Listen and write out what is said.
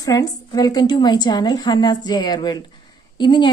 Friends, welcome to my channel Hanna's JR World. ഇന്ന് ഞാൻ